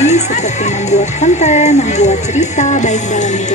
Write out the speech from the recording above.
Seperti membuat konten, membuat cerita, baik dalam bentuk